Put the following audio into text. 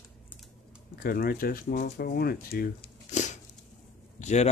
I couldn't write that small if I wanted to. Jedi.